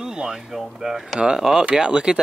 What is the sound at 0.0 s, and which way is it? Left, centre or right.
Speech, centre.